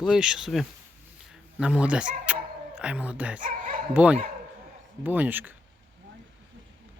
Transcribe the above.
Ближче собі. На, молодець. Ай, молодець. Бонь. Бонюшка.